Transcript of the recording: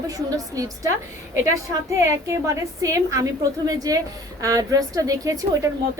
সুন্দর স্লিভসটা। এটার সাথে একেবারে সেম আমি প্রথমে যে ড্রেসটা দেখিয়েছি ওইটার মতো।